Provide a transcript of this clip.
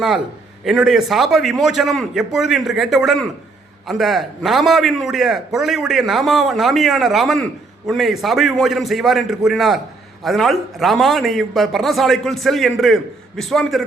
என்னுடைய சாப விமோசனம் எப்பொழுது என்று கேட்டவுடன் அந்த நாமாவினுடைய குரலையுடைய நாமியான ராமன் உன்னை சாப விமோசனம் செய்வார் என்று கூறினார். அதனால் ராமா, நீ பர்ணசாலைக்குள் செல் என்று விஸ்வாமித்திரர்.